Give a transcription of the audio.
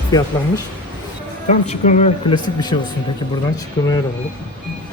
Fiyatlanmış. Tam Chicken Royale klasik bir şey olsun peki, buradan Chicken Royale alalım.